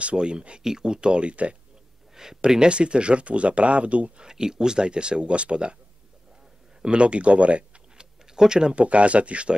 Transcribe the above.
Svojim i utolite. Prinesite žrtvu za pravdu i uzdajte se u Gospoda. Mnogi govore, ko će nam pokazati što je